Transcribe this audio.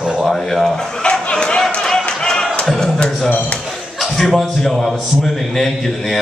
A few months ago I was swimming naked in the